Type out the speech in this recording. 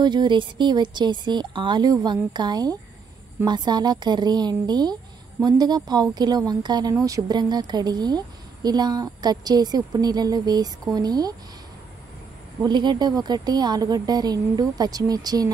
ఈరోజు రెసిపీ వచ్చేసి ఆలు వంకాయ మసాలా కర్రీ అండి. ముందుగా పావు కిలో వంకాయలను శుభ్రంగా కడిగి ఇలా కట్ చేసి ఉప్పు నీళ్ళలో వేసుకొని, ఉల్లిగడ్డ 1, ఆలుగడ్డ 2, పచ్చిమిర్చి.